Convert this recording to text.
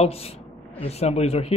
Assemblies are here.